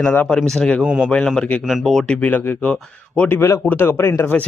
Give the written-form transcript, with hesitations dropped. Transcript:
சின்னதாக பர்மிஷன் கேட்கும், உங்கள் மொபைல் நம்பர் கேட்கும் நண்பா, ஓடிபியில் கேட்கும். ஓடிபியில் கொடுத்தக்கப்புறம் இன்டர்ஃபேஸ்.